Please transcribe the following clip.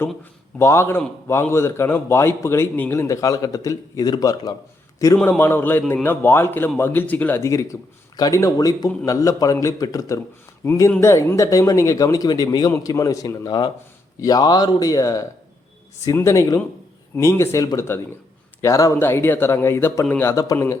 வாகனம் வாங்குவதற்கான வாய்ப்புகளை நீங்கள் இந்த காலகட்டத்தில் எதிர்பார்க்கலாம். திருமணமானவர்களாக இருந்தீங்கன்னா வாழ்க்கையில் மகிழ்ச்சிகள் அதிகரிக்கும். கடின உழைப்பும் நல்ல பலன்களை பெற்றுத்தரும். இங்கே இந்த டைமில் நீங்கள் கவனிக்க வேண்டிய மிக முக்கியமான விஷயம் என்னென்னா, யாருடைய சிந்தனைகளும் நீங்கள் செயல்படுத்தாதீங்க. யாராவது வந்து ஐடியா தராங்க, இதை பண்ணுங்க அதை பண்ணுங்க.